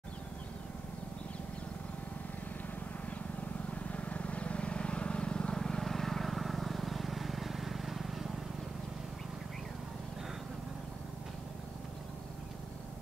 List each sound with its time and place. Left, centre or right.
3.7 s vehicle: left
5.6 s vehicle: centre